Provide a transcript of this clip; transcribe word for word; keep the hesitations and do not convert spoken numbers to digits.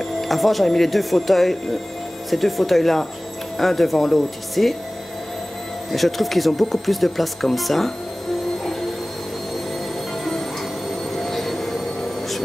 Avant, j'avais mis les deux fauteuils, ces deux fauteuils-là, un devant l'autre ici. Et je trouve qu'ils ont beaucoup plus de place comme ça. Je